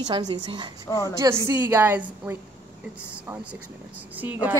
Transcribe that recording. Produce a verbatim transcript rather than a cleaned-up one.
Times do you say that? Just Oh, like three. see you guys. Wait, it's on six minutes. See you guys. Okay.